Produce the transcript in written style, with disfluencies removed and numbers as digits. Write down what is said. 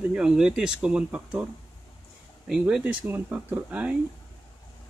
Nyo ang greatest common factor. Ang greatest common factor ay